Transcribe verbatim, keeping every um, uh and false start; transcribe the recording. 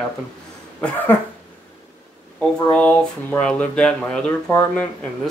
Happen. Overall, from where I lived at in my other apartment and this